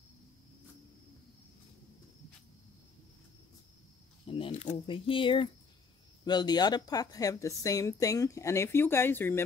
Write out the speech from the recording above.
And then over here, well, the other pot have the same thing. And if you guys remember,